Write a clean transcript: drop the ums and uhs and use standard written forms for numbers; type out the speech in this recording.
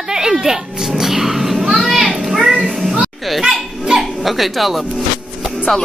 And dance. Okay. Okay, tell them. Tell them.